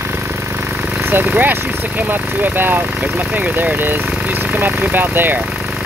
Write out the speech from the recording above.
So the grass used to come up to about, there's my finger, there it is. It used to come up to about there.